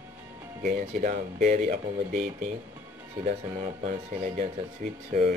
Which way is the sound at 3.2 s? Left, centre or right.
Right.